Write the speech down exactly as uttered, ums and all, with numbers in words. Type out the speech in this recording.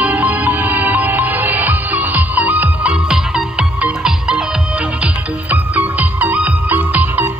(no speech)